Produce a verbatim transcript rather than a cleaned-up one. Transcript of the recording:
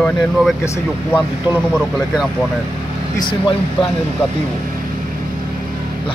Venir el nueve qué sé yo cuánto y todos los números que le quieran poner. Y si no hay un plan educativo, la